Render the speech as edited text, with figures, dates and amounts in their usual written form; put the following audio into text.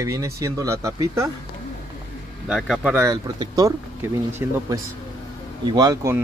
Que viene siendo la tapita de acá para el protector, que viene siendo pues igual con